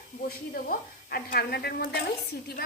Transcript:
বসিয়ে দেবো। আর ঢাকনাটার মধ্যে আমি সিটি বা